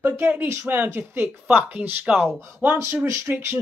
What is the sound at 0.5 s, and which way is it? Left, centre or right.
Speech, right.